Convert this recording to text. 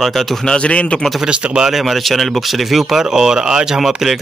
नाज़रीन, तो मुतफ़िर इस्तक़बाल है हमारे channel books review पर और आज हम आपके लिए।